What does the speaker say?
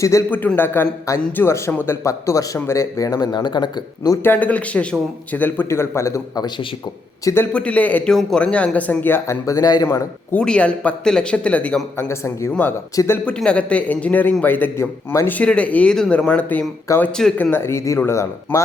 ചിതൽപുറ്റുണ്ടാക്കാൻ 5 വർഷം മുതൽ 10 വർഷം വരെ വേണമെന്നാണ് കണക്ക്. നൂറ്റാണ്ടുകൾക്ക് ശേഷവും ചിതൽപുറ്റുകൾ പലതും അവശേഷിക്കും. ചിതൽപുറ്റിലെ ഏറ്റവും കുറഞ്ഞ അംഗസംഖ്യ 50,000 കൂടിയാൽ 10 ലക്ഷത്തിലധികം അംഗസംഖ്യയുമാകാം. ചിതൽപുറ്റിനകത്തെ എഞ്ചിനീയറിംഗ് വൈദഗ്ധ്യം മനുഷ്യരുടെ ഏതു നിർമ്മാണത്തെയും കവച്ചുവെക്കുന്ന രീതിയിലുള്ളതാണ്.